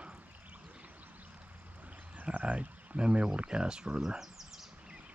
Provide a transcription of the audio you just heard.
I am able to cast further.